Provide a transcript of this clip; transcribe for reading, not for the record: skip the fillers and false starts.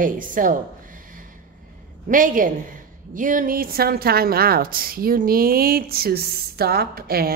So, Megan, you need some time out. You need to stop.